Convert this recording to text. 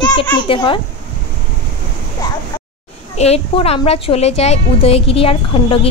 Ticket নিতে হয়। এরপর আমরা চলে যাই উদয়গিরি আর খণ্ডগিরি।